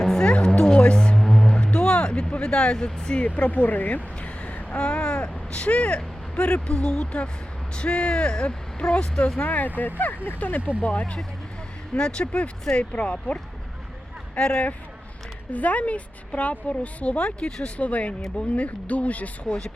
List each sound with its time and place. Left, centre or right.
0.0 s music: centre
0.3 s music: left
1.2 s vehicle: centre
1.5 s music: left
2.3 s speech: left
3.2 s speech: left
4.8 s a woman's voice: left
9.4 s a woman's voice: left
11.9 s a woman's voice: left
15.5 s a woman's voice: left